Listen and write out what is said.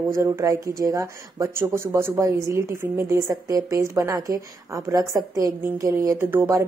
वो ज़रूर ट्राई कीजिएगा। बच्चों को सुबह सुबह इजीली टिफिन में दे सकते हैं, पेस्ट बना के आप रख सकते हैं एक दिन के लिए, तो दो बार।